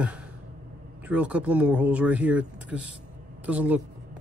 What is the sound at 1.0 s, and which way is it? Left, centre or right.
Speech, centre.